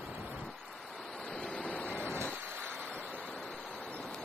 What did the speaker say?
(no speech)